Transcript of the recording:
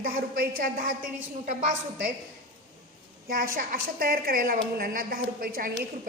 10 रुपयाच्या 10 ते 20 नोटा बास होत आहेत. ह्या अशा अशा तयार करायला हवा मुलांना 10 रुपयाच्या आणि 1 रुपया.